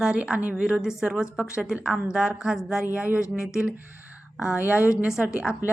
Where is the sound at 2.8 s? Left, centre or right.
Right.